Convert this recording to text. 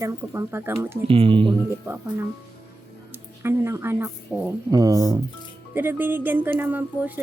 Ko pampagamot niya. Tapos bumili po ako ng ano ng anak ko. Oo. Pero binigyan ko naman po siya.